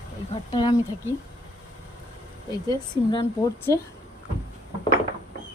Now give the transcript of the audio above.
এই ঘরটায় আমি থাকি। এই যে সিমরান পড়ছে।